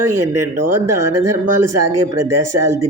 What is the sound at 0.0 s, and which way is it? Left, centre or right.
Speech, right.